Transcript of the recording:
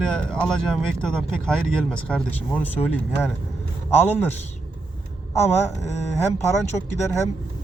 Alacağım Vectra'dan pek hayır gelmez kardeşim, onu söyleyeyim yani. Alınır. Ama hem paran çok gider hem